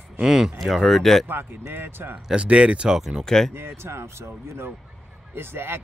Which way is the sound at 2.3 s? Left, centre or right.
Right.